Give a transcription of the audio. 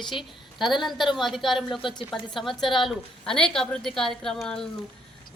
తదనంతరం అధికారంలోకి వచ్చి 10 సంవత్సరాలు అనేక అభివృద్ధి కార్యక్రమాలను.